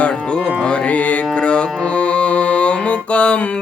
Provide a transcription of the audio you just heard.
হরেক রকম কম।